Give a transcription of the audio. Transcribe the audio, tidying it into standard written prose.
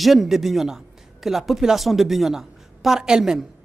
Jeunes de Bignona, que la population de Bignona, par elle-même.